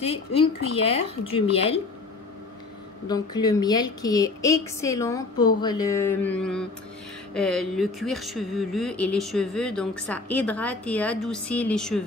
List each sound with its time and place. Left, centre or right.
0.0 s speech: left
3.1 s a woman's voice: centre